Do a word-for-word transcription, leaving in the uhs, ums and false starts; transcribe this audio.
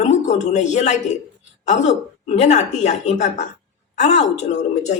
Remote control နဲ့ရစ်လိုက်တယ်။ဘာလို့ဆိုမျက်နှာတိရဟင်းပတ်ပါ။အဲ့ဒါကိုကျွန်တော်တို့မကြိုက်။